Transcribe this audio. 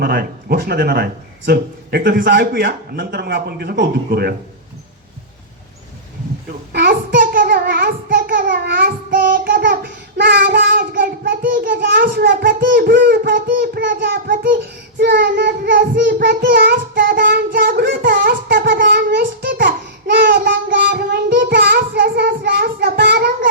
आहे, घोषणा देणार आहे. चल, एकदा तिचं ऐकूया, नंतर मग आपण तिचं कौतुक करूया. आस्ते कदम, आस्ते कदम, आस्ते कदम. महाराज गणपती गजाश्वपती भूपती प्रजापती सुवर्णरसीपती अष्टदान जागृत अष्टपदान वेष्टित न्यायलंकार मंडित अस्त्र सहस्र अस्त्र पारंगत.